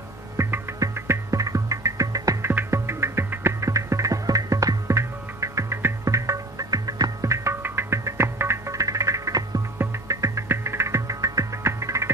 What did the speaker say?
(no speech)